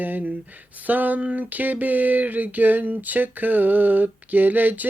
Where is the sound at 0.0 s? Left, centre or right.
Right.